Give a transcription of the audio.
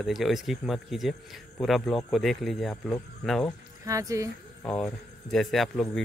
दीजिए और स्किप मत कीजिए, पूरा ब्लॉग को देख लीजिए आप लोग ना हो। हाँ जी। और जैसे आप लोग।